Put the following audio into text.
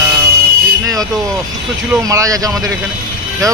সেই জন্যই হয়তো অসুস্থ ছিল, মারা গেছে আমাদের এখানে। যাই হোক।